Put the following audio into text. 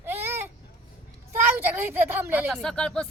ए, श्रावीच्या घरी इथं थांबलेले आता मी. सकाळपासून.